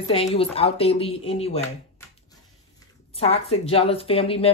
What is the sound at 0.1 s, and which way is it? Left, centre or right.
A woman's voice, centre.